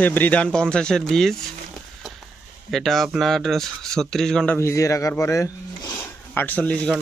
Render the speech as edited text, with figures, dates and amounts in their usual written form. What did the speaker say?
ব্রিধান 50-এর বীজ, এটা আপনার 36 ঘন্টা ভিজিয়ে রাখার পরে 48 ঘন্টা।